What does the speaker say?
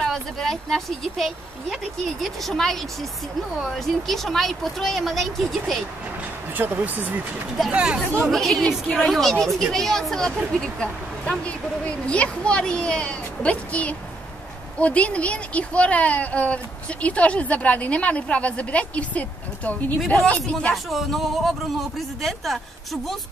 Право забирають наших дітей. Є такі діти, що мають, ну, жінки, що мають по троє маленьких дітей. Дівчата, ви всі звідки? Да. Рокитнівський район. Рокитнівський район, село Карпилівка. Там є і боровий. Є хворі батьки. Один він і хвора, і теж забрали. Не мали права забирати, і все. То Ми просимо нашого новообраного президента, щоб він